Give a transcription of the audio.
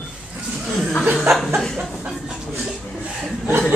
Ничего личного.